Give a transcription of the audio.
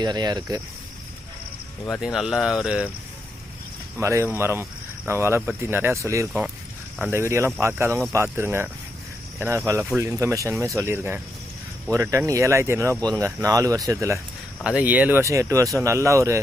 நிறையா இருக்குது. இப்போ பார்த்தீங்கன்னா நல்லா ஒரு மலை மரம். நம்ம வலை பற்றி நிறையா சொல்லியிருக்கோம். அந்த வீடியோலாம் பார்க்காதவங்க பார்த்துருங்க. ஏன்னா ஃபுல் இன்ஃபர்மேஷனுமே சொல்லியிருக்கேன். ஒரு டன் 7500 போதுங்க 4 வருஷத்தில். அதே 7 வருஷம் 8 வருஷம் நல்லா ஒரு.